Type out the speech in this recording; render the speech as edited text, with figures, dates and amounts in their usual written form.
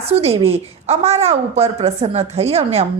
વાસુદેવે અમારા ઉપર પ્રસન્ન થઈ અને.